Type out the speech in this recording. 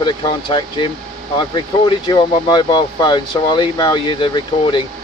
For the contact, Jim. I've recorded you on my mobile phone, so I'll email you the recording.